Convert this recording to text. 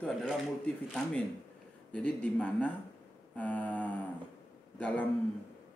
Adalah multivitamin. Jadi di mana dalam